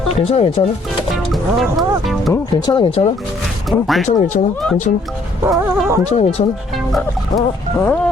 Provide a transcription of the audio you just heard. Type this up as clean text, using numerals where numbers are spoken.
괜찮아, 괜찮아. 응? 괜찮아, 괜찮아. 응? 괜찮아, 괜찮아. 괜찮아. 괜찮아, 괜찮아.